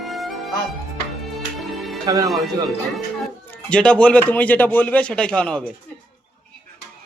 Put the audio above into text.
খাবে না মাংস খাবে? যেটা বলবে, তুমি যেটা বলবে সেটাই খাওয়ানো হবে।